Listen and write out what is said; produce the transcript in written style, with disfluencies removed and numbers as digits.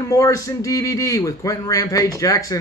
Morrison DVD with Quentin Rampage Jackson.